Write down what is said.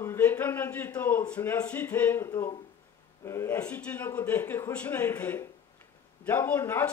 विवेकानंद जी तो सन्यासी थे, तो ऐसी चीज़ों को देख के खुश नहीं थे। जब वो नाच।